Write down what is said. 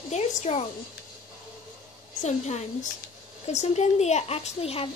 They're strong. Sometimes. Because sometimes they actually have